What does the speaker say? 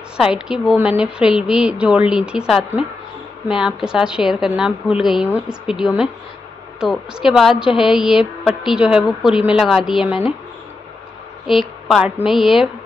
Side की, वो मैंने फ्रिल भी जोड़ ली थी साथ में, मैं आपके साथ शेयर करना भूल गई हूँ इस वीडियो में। तो उसके बाद जो है ये पट्टी जो है वो पूरी में लगा दी है मैंने, एक पार्ट में ये।